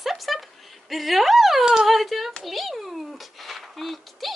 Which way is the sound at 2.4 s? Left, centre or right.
Centre.